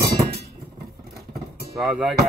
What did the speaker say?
So I got.